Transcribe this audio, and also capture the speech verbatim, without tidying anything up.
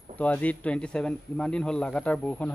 তো আজি twenty seven, ইমান দিন হ'ল লাগাতাৰ বৰষুণ।